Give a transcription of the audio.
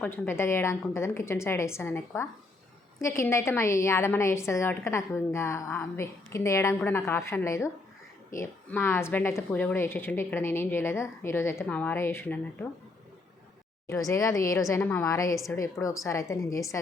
కొంచెం పెద్దగా వేయడానికి ఉంటుందని కిచెన్ సైడ్ వేస్తాను నేను ఎక్కువ. ఇంకా కింద అయితే మా యాదమన వేస్తుంది కాబట్టి నాకు ఇంకా కింద వేయడానికి కూడా నాకు ఆప్షన్ లేదు. మా హస్బెండ్ అయితే పూజ కూడా వేసేసిండు. ఇక్కడ నేనేం చేయలేదు. ఈరోజు అయితే మా వారే చేసిండు అన్నట్టు. ఈరోజే కాదు, ఏ రోజైనా మా వారే చేస్తాడు. ఎప్పుడో ఒకసారి అయితే నేను చేస్తాను.